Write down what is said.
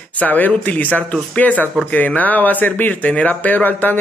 Saber utilizar tus piezas, porque de nada va a servir tener a Pedro Altán.